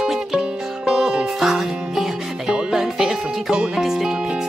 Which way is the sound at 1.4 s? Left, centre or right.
Centre.